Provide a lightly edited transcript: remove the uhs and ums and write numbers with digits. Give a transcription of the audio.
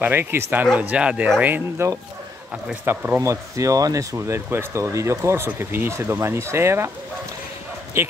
Parecchi stanno già aderendo a questa promozione su questo videocorso che finisce domani sera e